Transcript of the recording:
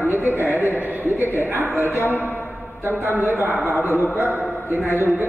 Những cái kẻ ác ở trong tam giới đọa vào địa ngục á, thì ngài dùng cái.